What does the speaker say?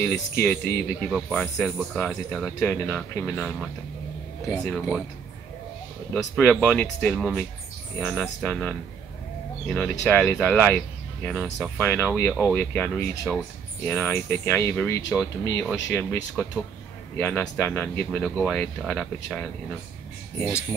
Really scared to even give up herself because it a go turn in a criminal matter. You see me? But just pray about it still, mommy. You understand? And you know, the child is alive, you know, so find a way how you can reach out. You know, if you can even reach out to me, Oshane Briscoe too, you understand, and give me the go ahead to adopt a child, you know. Yeah.